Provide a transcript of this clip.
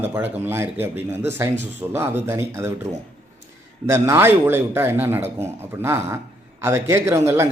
அந்த பழக்கம்லாம் இருக்குது அப்படின்னு வந்து சயின்ஸு சொல்லும். அது தனி, அதை விட்டுருவோம். இந்த நாய் ஊளை விட்டால் என்ன நடக்கும் அப்படின்னா, அதை கேட்குறவங்க எல்லாம்.